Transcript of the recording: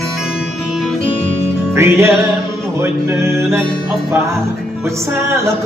Figyelem, hogy nőnek a fák, hogy szállnak.